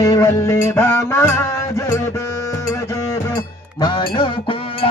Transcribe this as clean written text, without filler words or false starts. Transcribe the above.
वल्ले Bhama जय देव जय देव मानव.